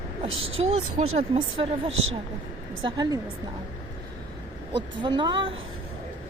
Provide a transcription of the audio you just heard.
А що схожа атмосфера Варшави? Взагалі не знаю. От вона.